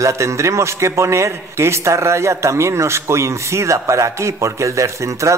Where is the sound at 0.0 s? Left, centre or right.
Right.